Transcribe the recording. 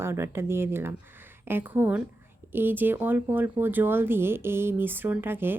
পাউডারটা দিয়ে দিলাম। এখন এই যে অল্প অল্প জল দিয়ে এই মিশ্রণটাকে